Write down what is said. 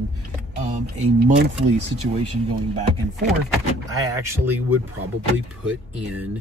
A monthly situation going back and forth, I actually would probably put in.